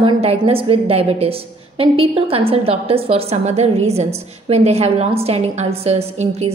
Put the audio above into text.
Diagnosed with diabetes. When people consult doctors for some other reasons, when they have long-standing ulcers, increased